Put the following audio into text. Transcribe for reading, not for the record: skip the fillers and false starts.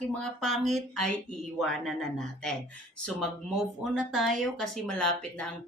Yung mga pangit ay iiwanan na natin. So mag-move on na tayo kasi malapit na ang